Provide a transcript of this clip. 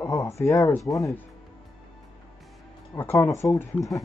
Oh, Vieira's wanted. I can't afford him though.